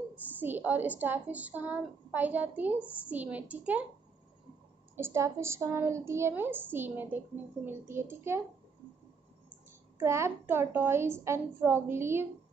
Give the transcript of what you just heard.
Sea. और starfish कहाँ पाई जाती है? सी में, ठीक है। स्टारफिश कहाँ मिलती है हमें? सी में देखने को मिलती है, ठीक है। Crab, tortoise and frog live.